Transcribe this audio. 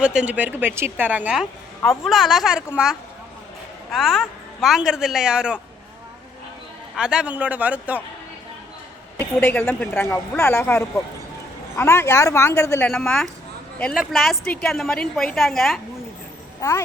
25 பேருக்கு பெட்ஷீட் தராங்க. அவ்வளோ அழகாக இருக்குமா? வாங்குறது இல்லை யாரும். அதான் இவங்களோட வருத்தம். கூடைகள் தான் பின்னுறாங்க. அவ்வளோ அழகாக இருக்கும். ஆனால் யாரும் வாங்குறது இல்லை. நம்ம எல்லாம் பிளாஸ்டிக் அந்த மாதிரின்னு போயிட்டாங்க.